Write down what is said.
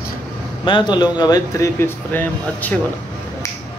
मैं तो लूँगा भाई 3 पीस फ्रेम अच्छे वाला।